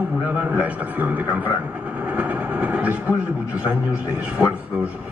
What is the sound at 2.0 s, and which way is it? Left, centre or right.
Vehicle, right.